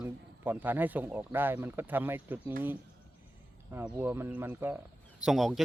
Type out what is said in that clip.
ผ่อนผันให้ส่งออกได้ มันก็ทำให้จุดนี้ วัวมันก็ ส่งออกเยอะ